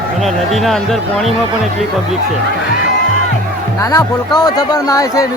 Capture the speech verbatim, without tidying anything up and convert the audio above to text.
અને નદીના અંદર પાણીમાં પણ એટલી પબ્લિક છે. નાના ભૂલકાઓ જબર નાય છે.